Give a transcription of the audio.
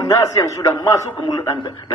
Nasi yang sudah masuk ke mulut Anda.